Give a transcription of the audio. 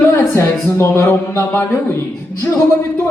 З номером «Намалюй» Джигова Вікторія.